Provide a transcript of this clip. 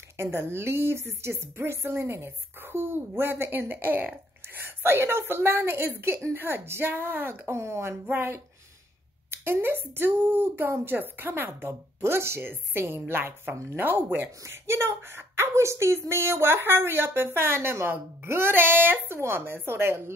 And the leaves is just bristling and it's cool weather in the air. So, you know, Philana is getting her jog on, right? And this dude gonna just come out the bushes, seem like from nowhere. You know, I wish these men would hurry up and find them a good ass woman so they'll